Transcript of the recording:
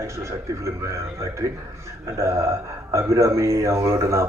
Thanks to Sakthi Film Factory and Abirami அவங்களோட நான்.